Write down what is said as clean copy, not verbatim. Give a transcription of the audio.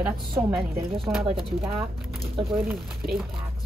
That's so many. They just don't have like a 2-pack. Like, what are these big packs?